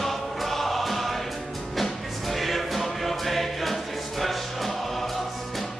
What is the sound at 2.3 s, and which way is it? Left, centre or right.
Music, centre.